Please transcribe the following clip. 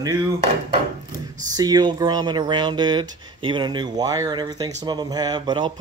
New seal grommet around it, even a new wire and everything some of them have, but I'll